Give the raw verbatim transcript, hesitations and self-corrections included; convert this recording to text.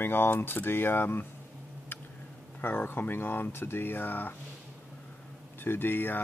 On to the um, power coming on to the uh, to the uh,